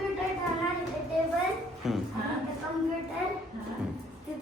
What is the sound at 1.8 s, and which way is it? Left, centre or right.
Music, centre.